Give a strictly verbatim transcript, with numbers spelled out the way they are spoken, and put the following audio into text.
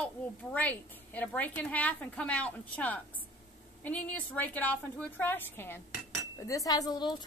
Will break. It'll break in half and come out in chunks. And you can just rake it off into a trash can. But this has a little